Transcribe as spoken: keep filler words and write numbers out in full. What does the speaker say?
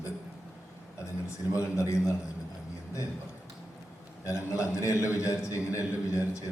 അത് നിങ്ങൾ സിനിമ കണ്ടറിയുന്നതാണ് അതിന്റെ ഭംഗി എന്ന് ഞാൻ പറഞ്ഞു. ഞങ്ങൾ അങ്ങനെയല്ല വിചാരിച്ച്, ഇങ്ങനെയല്ല വിചാരിച്ച്.